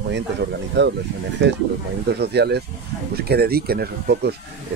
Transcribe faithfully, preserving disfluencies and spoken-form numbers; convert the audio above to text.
Movimientos organizados, las O N Ges y los movimientos sociales, pues que dediquen esos pocos.